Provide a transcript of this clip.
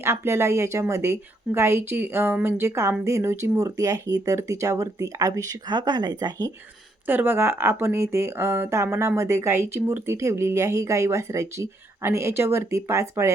आपल्याला याच्यामध्ये गाईची म्हणजे कामधेनूची मूर्ती आहे, तर तिच्यावरती अभिषेक हा घालायचा आहे. तर बघा, आपण येथे तामणामध्ये गाईची मूर्ती ठेवलेली आहे, गाई वासराची, आणि याच्यावरती 5 पळ्या.